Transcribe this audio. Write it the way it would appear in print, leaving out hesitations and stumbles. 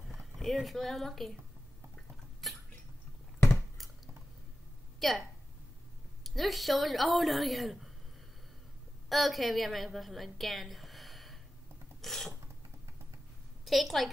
You're just really unlucky. Yeah. There's so much. Oh, not again. Okay, we have Mega Potion again. Take like